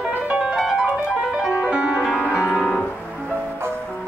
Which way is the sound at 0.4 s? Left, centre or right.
Centre.